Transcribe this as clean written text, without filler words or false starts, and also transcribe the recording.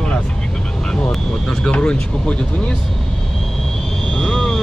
Вот наш гаврончик уходит вниз.